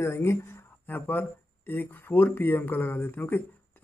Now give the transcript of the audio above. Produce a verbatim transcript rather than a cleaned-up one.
जाएंगे, यहाँ पर एक four P M का लगा लेते हैं। ओके।